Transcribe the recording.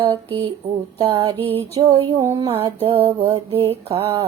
કી ઉતારી જોયું માધવ દેખાય.